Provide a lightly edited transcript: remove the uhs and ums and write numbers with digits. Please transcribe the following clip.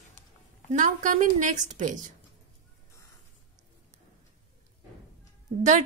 Now come in next page. The